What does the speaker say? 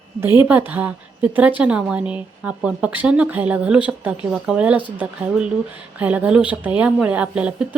दहीभात हा पित्राच्या नावाने आपण पक्ष्यांना खायला घालू शकता किंवा कावळ्याला सुद्धा खायला घालू शकता. यामुळे आपल्याला पितृ.